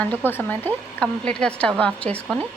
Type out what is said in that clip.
అందుకోసం అయితే కంప్లీట్గా స్టవ్ ఆఫ్ చేసుకొని.